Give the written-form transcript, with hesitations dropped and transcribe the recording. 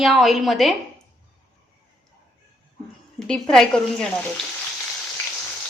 या ऑइलमध्ये deep fry करून घेणार आहोत.